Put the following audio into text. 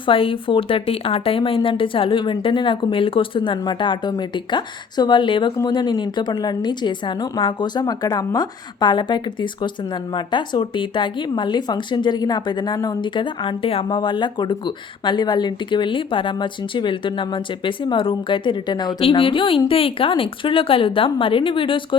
5, 4:30 ఆ టైం అయిందంటే చాలు, వెంటనే నాకు మెలకు వస్తుంది అనమాట ఆటోమేటిక్గా. సో వాళ్ళు లేవకముందే నేను ఇంట్లో పనులన్నీ చేశాను. మా కోసం అక్కడ అమ్మ పాల ప్యాకెట్ తీసుకొస్తుంది అనమాట. సో టీ తాగి మళ్ళీ ఫంక్షన్ జరిగిన ఆ పెదనాన్న ఉంది కదా, అంటే అమ్మ వాళ్ళ కొడుకు, మళ్ళీ వాళ్ళ ఇంటికి వెళ్ళి పరామర్శించి వెళ్తున్నామని చెప్పేసి మా రూమ్కి అయితే రిటర్న్ అవుతుంది. ఈ వీడియో ఇంతే, ఇక నెక్స్ట్ వీడియోలో కలుద్దాం. మరిన్ని వీడియోస్.